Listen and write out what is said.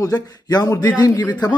Olacak. Yağmur, dediğim gibi tamam.